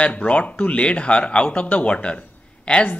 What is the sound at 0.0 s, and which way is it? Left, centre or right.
A man's voice, left.